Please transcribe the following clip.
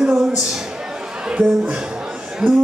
Uns, denn nur.